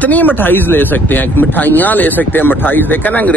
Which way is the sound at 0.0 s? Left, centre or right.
Centre.